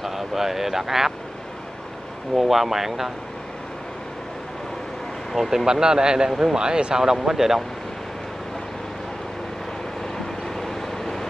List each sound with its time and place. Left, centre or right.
0.0 s speech: centre
2.3 s speech: centre
5.4 s a man's voice: centre
7.0 s speech: centre
10.1 s vehicle: centre